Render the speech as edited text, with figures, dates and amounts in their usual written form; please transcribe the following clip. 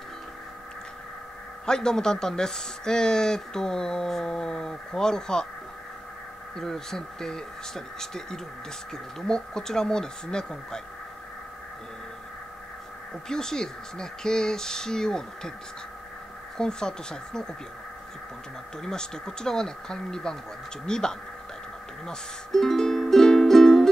はい、どうもタンタンです。コアロハ、いろいろ選定したりしているんですけれども、こちらもですね、今回、オピオシリーズですね、KCO の10ですか。コンサートサイズのオピオの1本となっておりまして、こちらはね、管理番号は一応2番の個体となっております。